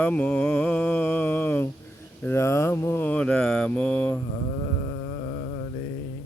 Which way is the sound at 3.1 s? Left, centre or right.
Centre.